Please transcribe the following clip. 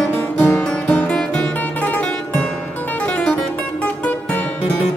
(no speech)